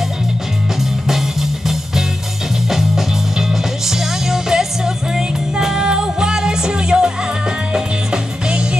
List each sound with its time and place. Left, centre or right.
1.0 s music: centre